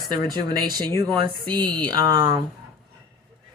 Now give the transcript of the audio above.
The rejuvenation, you're going to see.